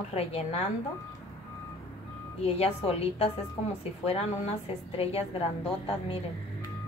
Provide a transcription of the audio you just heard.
Rellenando. Y ellas solitas es como si fueran unas estrellas grandotas, miren.